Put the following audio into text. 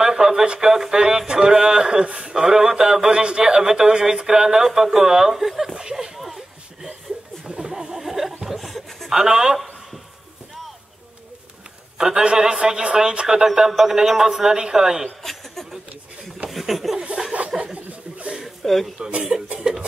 Chlapečka, který čurá v rohu tábořiště, aby to už víckrát neopakoval. Ano? Protože když svítí sluníčko, tak tam pak není moc na dýchání.